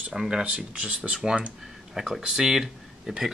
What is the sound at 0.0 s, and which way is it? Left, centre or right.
Speech, centre.